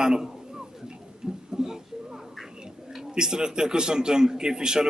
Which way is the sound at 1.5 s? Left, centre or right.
Centre.